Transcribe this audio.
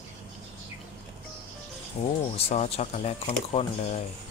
โอ้ซอสช็อกโกแลตข้นๆเลย